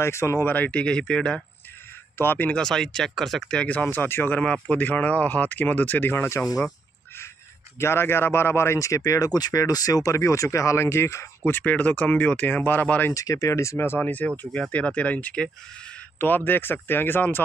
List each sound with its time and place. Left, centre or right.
0.0 s speech: left
0.5 s speech: centre
2.1 s speech: left
2.5 s speech: centre
3.9 s speech: left
7.8 s speech: left
11.4 s speech: left
13.1 s speech: left
13.9 s speech: left
16.2 s speech: left